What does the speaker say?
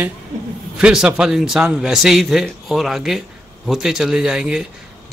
फिर सफल इंसान वैसे ही थे और आगे होते चले जाएंगे।